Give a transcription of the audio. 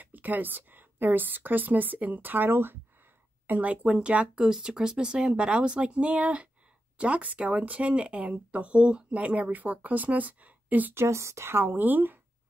Because there's Christmas in the title, and like when Jack goes to Christmasland, but I was like, nah, Jack Skellington and the whole Nightmare Before Christmas is just Halloween.